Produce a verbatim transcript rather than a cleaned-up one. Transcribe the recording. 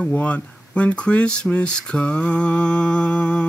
Want when Christmas comes.